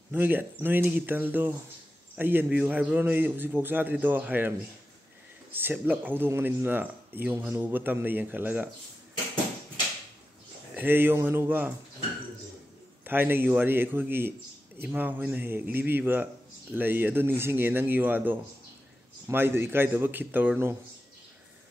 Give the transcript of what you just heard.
ꯅꯣꯏ ꯑꯅꯤꯒꯤ ꯇꯜꯗꯣ ꯑꯩ ꯌꯦꯟꯕꯤꯌꯨ ꯍꯥꯏꯕ꯭ꯔꯣ? ꯅꯣꯏ ꯍꯧꯖꯤꯛꯐꯥꯎ ꯆꯥꯗ꯭ꯔꯤꯗꯣ?" ꯍꯥꯏꯔꯝꯃꯤ꯫ ꯁꯦꯞꯂꯞ ꯍꯧꯗꯣꯡ ꯑꯅꯤꯗꯨꯅ ꯌꯣꯡ ꯍꯅꯨꯕ ꯇꯝꯅ ꯌꯦꯡꯈꯠꯂꯒ, "ꯍꯦ ꯌꯣꯡ ꯍꯅꯨꯕ, ꯊꯥꯏꯅꯒꯤ ꯋꯥꯔꯤ ꯑꯩꯈꯣꯏꯒꯤ ꯏꯃꯥ ꯍꯣꯏꯅ ꯍꯦꯛ ꯍꯦꯛ ꯂꯤꯕꯤꯕ ꯂꯩ, ꯑꯗꯨ ꯅꯤꯡꯁꯤꯡꯉꯦ ꯅꯪꯒꯤ ꯋꯥꯗꯣ꯫ ꯃꯥꯏꯗꯣ ꯏꯀꯥꯏꯗꯕ ꯈꯤꯠ ꯇꯧꯔꯅꯨ꯫